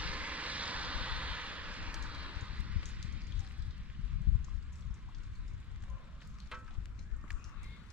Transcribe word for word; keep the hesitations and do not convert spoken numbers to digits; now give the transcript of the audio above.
(no speech)